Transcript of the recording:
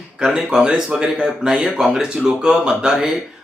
कारण हे काँग्रेस वगैरे काय नाहीये. काँग्रेसची लोक, मतदार हे.